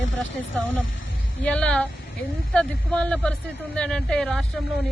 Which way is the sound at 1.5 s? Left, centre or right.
Centre.